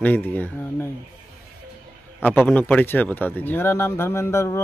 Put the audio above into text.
नहीं दिए? हाँ, नहीं। आप अपना परिचय बता दीजिए। मेरा नाम धर्मेंद्र।